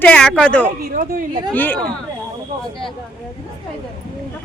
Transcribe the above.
ಹಾಕೋದು. ಇರೋದು ಇಲ್ಲ. ಈ.